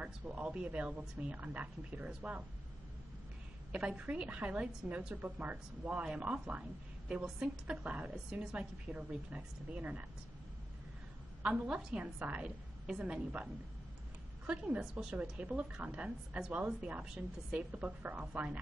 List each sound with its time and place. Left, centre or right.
0.0 s speech: centre
3.7 s speech: centre
11.4 s speech: centre
17.6 s speech: right